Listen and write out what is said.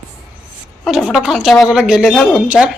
माझे फोटो खालच्या बाजूला गेले ना दोन चार.